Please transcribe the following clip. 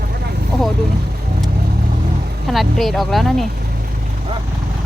โอ้โห ดูนี่ ขนาดเกรดออกแล้วนะนี่